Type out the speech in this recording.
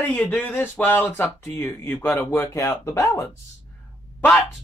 Do you do this? Well, it's up to you. You've got to work out the balance. But